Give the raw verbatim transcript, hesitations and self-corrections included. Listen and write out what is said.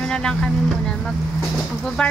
Ano na lang kami muna, mag magbabar.